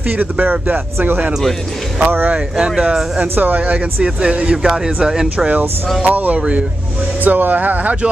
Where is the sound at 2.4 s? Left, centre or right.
Centre.